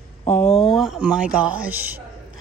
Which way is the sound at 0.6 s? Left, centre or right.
Centre.